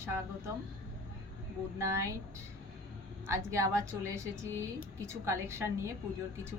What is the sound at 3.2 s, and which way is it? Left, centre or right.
A woman's voice, centre.